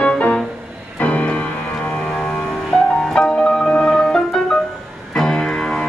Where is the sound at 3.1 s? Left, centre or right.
Centre.